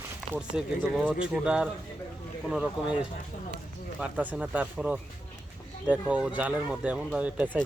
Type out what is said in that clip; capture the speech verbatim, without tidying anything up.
করছে, কিন্তু ও ছোটার কোনো রকমের পারতাছে না। তারপরও দেখো ও জালের মধ্যে এমনভাবে পেঁচাই।